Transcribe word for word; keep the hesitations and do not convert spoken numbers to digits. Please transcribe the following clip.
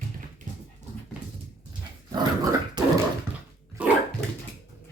(no speech)